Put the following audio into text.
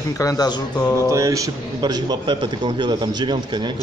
Takim kalendarzu to... No to ja już się bardziej chyba Pepe, tylko chwilę tam dziewiątkę, nie?